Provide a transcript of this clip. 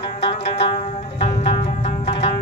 (no speech)